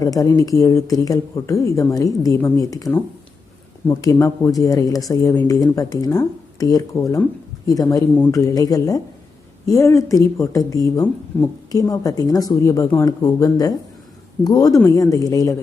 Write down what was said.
இன்றைக்கி 7 திரிகள் போட்டு இதை மாதிரி தீபம் ஏற்றிக்கணும். முக்கியமாக பூஜை அறையில் செய்ய வேண்டியதுன்னு பார்த்தீங்கன்னா தேர்கோலம், இதை மாதிரி 3 இலைகளில் 7 திரி போட்ட தீபம். முக்கியமாக பார்த்தீங்கன்னா சூரிய பகவானுக்கு உகந்த கோதுமையை அந்த இலையில்.